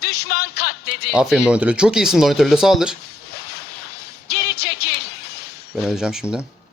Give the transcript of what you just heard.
Düşman katledildi. Aferin Donatello. Çok iyisin Donatello, saldır. Geri çekil. Ben öleceğim şimdi.